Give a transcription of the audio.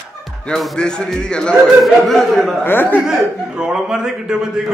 ഞാൻ ഉദ്ദേശിച്ച രീതിക്കല്ല. ട്രോളന്മാരെ കിട്ടിയപ്പോഴത്തേക്ക്.